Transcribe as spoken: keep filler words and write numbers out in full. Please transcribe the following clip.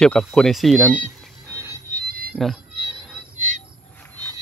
ทียบกับโคเนซี่นั้น นะ